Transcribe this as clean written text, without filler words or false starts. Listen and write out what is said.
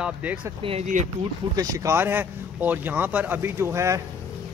आप देख सकते हैं जी ये टूट फूट का शिकार है और यहाँ पर अभी जो है।